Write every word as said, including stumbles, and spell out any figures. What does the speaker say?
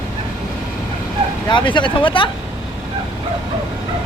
Grabe sakit sa mata.